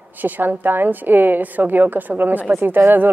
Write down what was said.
60 anys i sóc jo que sóc la més petita.